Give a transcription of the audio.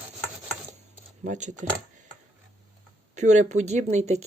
Бачите? Пюреподібний такий.